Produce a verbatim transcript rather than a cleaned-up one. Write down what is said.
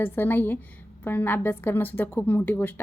नाही आहे, पण अभ्यास करणंसुद्धा खूप मोठी गोष्ट.